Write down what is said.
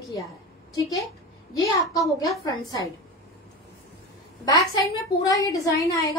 किया है, ठीक है। ये आपका हो गया front side. Back side में पूरा ये डिजाइन आएगा।